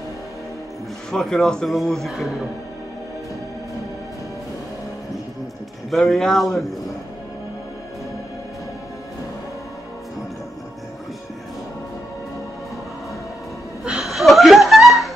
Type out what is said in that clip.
Fucking awesome a música, meu. Barry Allen. Find out what that reason is. Fucking.